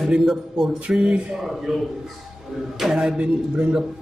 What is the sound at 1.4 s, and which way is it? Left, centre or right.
A man's voice, centre.